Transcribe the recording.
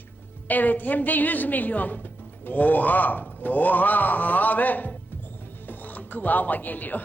Evet, hem de 100 milyon. Oha! Oha be! Kıvama geliyor.